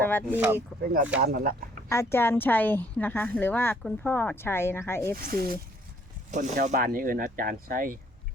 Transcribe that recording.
สวัสดี เป็นอาจารย์นั่นละ อาจารย์ชัยนะคะ หรือว่าคุณพ่อชัยนะคะ FC คนแถวบ้านนี่เอิ้นอาจารย์ชัย